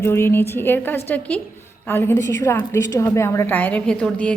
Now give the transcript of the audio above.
জড়িয়ে নিয়েছি। এর কাজটা কি? তাহলে কিন্তু শিশুরা আকৃষ্ট হবে। আমরা টায়ারের ভেতর দিয়ে।